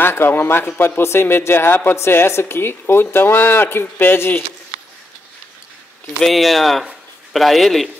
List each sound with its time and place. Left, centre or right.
0.0 s a man's voice: left
6.2 s speech: centre